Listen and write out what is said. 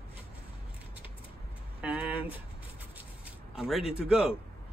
And I'm ready to go.